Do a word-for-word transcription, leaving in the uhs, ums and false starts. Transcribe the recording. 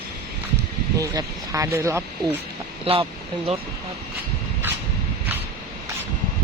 นี่ครับพาเดินรอบอู่รอบรถครับ